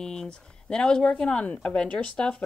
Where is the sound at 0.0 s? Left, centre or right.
Centre.